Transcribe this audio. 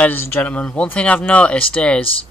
Ladies and gentlemen, one thing I've noticed is